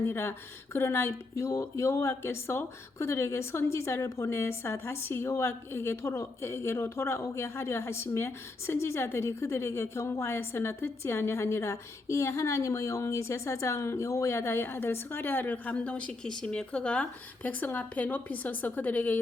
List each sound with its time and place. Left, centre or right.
0.0 s speech: left